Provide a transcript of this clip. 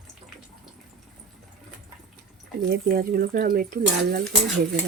দিয়ে পেঁয়াজগুলোকে আমি একটু লাল লাল করে ভেজে নেব।